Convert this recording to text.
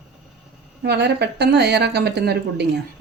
വളരെ പെട്ടെന്ന് തയ്യാറാക്കാൻ പറ്റുന്ന ഒരു പുഡിങ്ങാണ്.